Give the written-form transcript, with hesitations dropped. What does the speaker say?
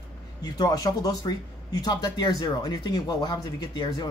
You throw a shuffle those three, you top deck the Air Zero, and you're thinking, well, what happens if you get the Air Zero?